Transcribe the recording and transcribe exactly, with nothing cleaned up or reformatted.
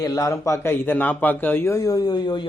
எல்லாரும் பார்க்க, இதை நான் பார்க்க, ஐயோ ஐயோ ஐயோ ஐயோ.